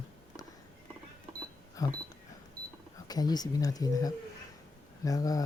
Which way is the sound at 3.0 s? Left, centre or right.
Centre.